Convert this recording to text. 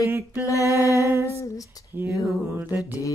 Blessed, you're the